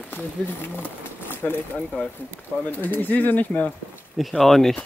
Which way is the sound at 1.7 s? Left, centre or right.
Centre.